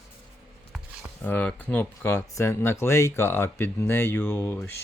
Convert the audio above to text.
Кнопка — це наклейка, а під нею.